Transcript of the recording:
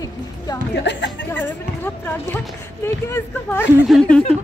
क्या हो रहा है? मैंने बोला प्रज्ञा लेके इसको बाहर।